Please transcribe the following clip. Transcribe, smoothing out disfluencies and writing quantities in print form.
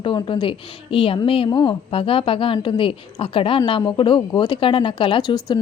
ఉంటుంది. ఈ అమ్మేమో పగ పగ అంటుంది. అక్కడ నా మొగుడు గోతికాడ నక్కలా చూస్తున్నాడు.